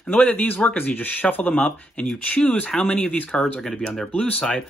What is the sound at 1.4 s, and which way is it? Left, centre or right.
Speech, left.